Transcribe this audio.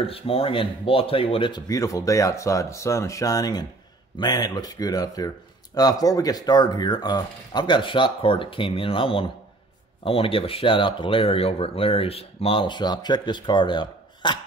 This morning, and boy, I'll tell you what, it's a beautiful day outside. The sun is shining, and man, it looks good out there. Before we get started here, I've got a shop card that came in, and I want to give a shout out to Larry over at Larry's Model Shop. Check this card out.